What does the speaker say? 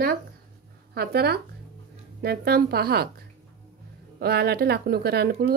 4ක් නැත්නම් 5ක් ඔයාලට ලකුණු කරන්න පුළුවන්.